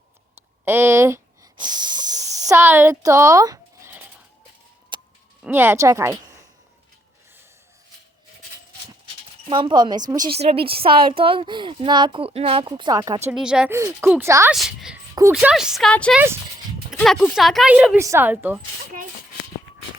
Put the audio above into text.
Salto. Nie, czekaj. Mam pomysł. Musisz zrobić salto na kuksaka, czyli że kuksasz, skaczesz na kuksaka i robisz salto. Okej.